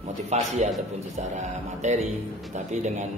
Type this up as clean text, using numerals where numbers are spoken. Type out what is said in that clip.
Motivasi ataupun secara materi, tapi dengan